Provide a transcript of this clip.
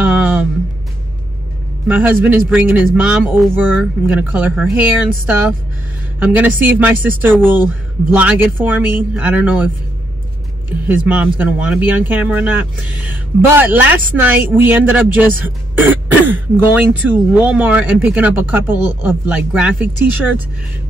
My husband is bringing his mom over. I'm gonna color her hair and stuff. I'm gonna see if my sister will vlog it for me. I don't know if his mom's gonna want to be on camera or not. But last night we ended up just going to Walmart and picking up a couple of like graphic t-shirts.